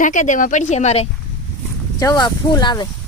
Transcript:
ઢાંકી દેવા પડીએ મારે જવા ફૂલ આવે.